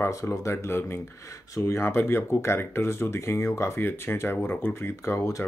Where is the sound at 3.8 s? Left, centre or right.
Left.